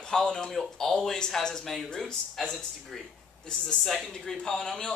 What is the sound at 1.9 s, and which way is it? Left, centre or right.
Speech, centre.